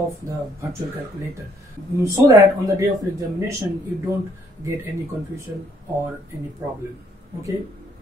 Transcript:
Of the virtual calculator, so that on the day of examination you don't get any confusion or any problem. Okay.